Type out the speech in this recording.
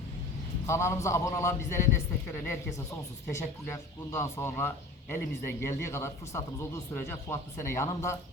Kanalımıza abone olan, bizlere destek veren herkese sonsuz teşekkürler. Bundan sonra elimizden geldiği kadar, fırsatımız olduğu sürece Fuat bu sene yanımda.